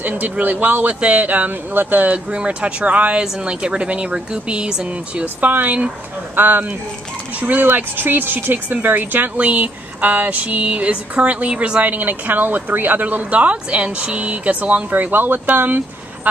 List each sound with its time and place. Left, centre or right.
0.0 s speech: right
2.3 s speech: right
5.2 s speech: right; by 11.8 s centre
11.8 s speech: right